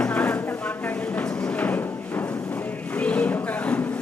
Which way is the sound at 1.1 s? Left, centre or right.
Left.